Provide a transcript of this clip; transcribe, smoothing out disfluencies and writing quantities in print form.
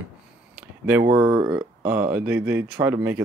They try to make it.